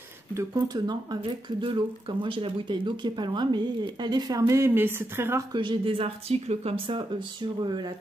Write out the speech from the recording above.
De contenant avec de l'eau. Comme moi j'ai la bouteille d'eau qui est pas loin, mais elle est fermée. Mais c'est très rare que j'ai des articles comme ça sur la